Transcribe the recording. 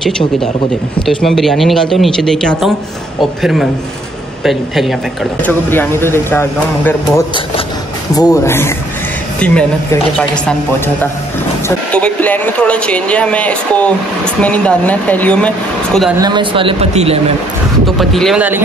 चौकीदार को दे दूँ। तो इसमें बिरयानी निकालता हूँ, नीचे दे के आता हूँ और फिर मैं थैलियाँ पैक करता हूँ। बच्चों को बिरयानी तो दे के आ गया हूँ, मगर बहुत वो हो रहा है, इतनी मेहनत करके पाकिस्तान पहुँचा था। तो भाई प्लान में थोड़ा चेंज है, हमें इसको उसमें नहीं डालना है थैलियों में, इसको डालना है मैं इस वाले पतीले में। तो पतीले में डालेंगे।